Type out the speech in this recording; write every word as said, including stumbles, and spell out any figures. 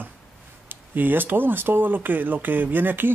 Y es todo, es todo lo que, lo que viene aquí.